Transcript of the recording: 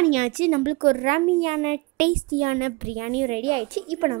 ஆச்சு. நம்மளுக்கு ஒரு ரம்மியான டேஸ்டியான பிரியாணியும் ரெடி ஆயிடுச்சு. இப்போ நம்ம